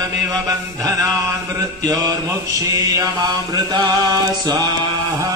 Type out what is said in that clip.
बन्धनान् मृत्योर्मुक्षीयमामृता स्वाहा।